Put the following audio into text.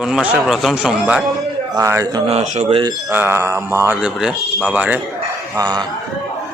মাসের প্রথম সোমবার, এখানে সবাই মহাদেবরে বাবারে।